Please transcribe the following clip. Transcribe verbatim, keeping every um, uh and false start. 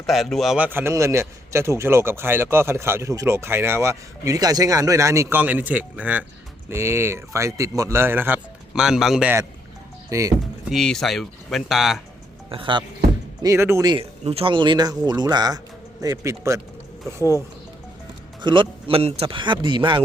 แต่ดูเอาว่าคันน้ำเงินเนี่ยจะถูกโฉลกกับใครแล้วก็คันขาวจะถูกโฉลกใครนะว่าอยู่ที่การใช้งานด้วยนะนี่กล้อง Anytech นะฮะนี่ไฟติดหมดเลยนะครับ ม่านบังแดด นี่ที่ใส่แว่นตา นะครับ นี่แล้วดูนี่ดูช่องตรงนี้นะโอ้โหหรูหรานี่ปิดเปิดโอ้โห คือรถมันสภาพดีมาก